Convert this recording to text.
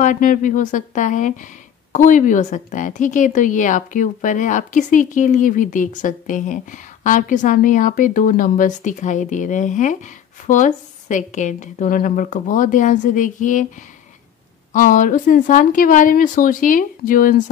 Partner भी हो सकता है, कोई भी हो सकता है, ठीक है। तो ये आपके ऊपर है, आप किसी के लिए भी देख सकते हैं। आपके सामने यहाँ पे दो नंबर्स दिखाई दे रहे हैं, फर्स्ट सेकंड, दोनों नंबर को बहुत ध्यान से देखिए और उस इंसान के बारे में सोचिए जो इंसान।